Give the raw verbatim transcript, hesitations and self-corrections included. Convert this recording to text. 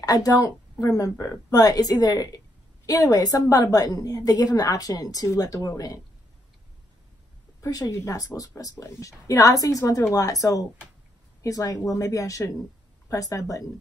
I don't remember, but it's either, either way, something about a button. They give him the option to let the world in. Pretty sure you're not supposed to press a button. You know, obviously he's going through a lot, so he's like, well, maybe I shouldn't press that button.